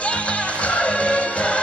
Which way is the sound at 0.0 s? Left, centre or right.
Left.